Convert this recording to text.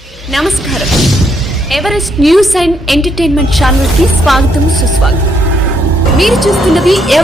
నమస్కారం. Everest news and entertainment channel కి స్వాగతం, సుస్వాగతం. మీరు చూస్తున్నది.